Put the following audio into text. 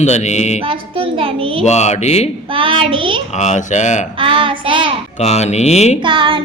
వస్తుందని వాడి వాడి ఆశ. ఆశ. కానీ. కానీ.